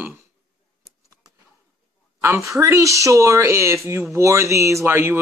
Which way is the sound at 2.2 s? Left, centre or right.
Right.